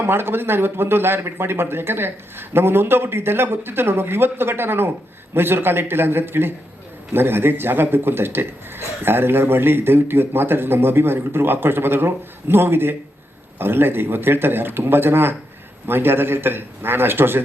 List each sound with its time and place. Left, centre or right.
0.0 s a man's voice: right